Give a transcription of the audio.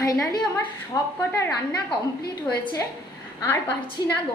Finally আমার সব কটা রান্না কমপ্লিট হয়েছে, আর পারছি না।